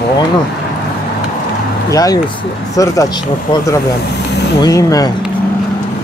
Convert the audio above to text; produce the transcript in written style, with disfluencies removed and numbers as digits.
Onu. Ja ju srdačno pozdravljam u ime.